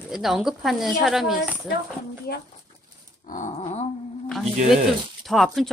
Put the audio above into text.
맨날 언급하는 사람이 있어. 감기약? 아, 이게 왜 또 더 아픈 척.